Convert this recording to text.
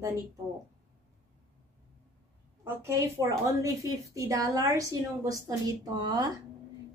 Nito. Okay, for only $50, sinong gusto nito?